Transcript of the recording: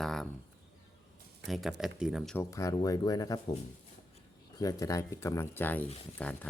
ตาม ให้กับแอดตีนำโชคพารวยด้วยนะครับผม เพื่อจะได้เป็นกำลังใจในการทำ